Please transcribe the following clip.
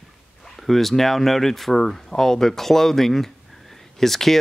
Who is now noted for all the clothing his kids.